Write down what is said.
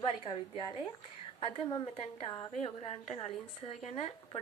බාලිකා විද්‍යාලයේ. අද මම මෙතනට ආවේ ඔයගලන්ට නලින් සර් ගැන.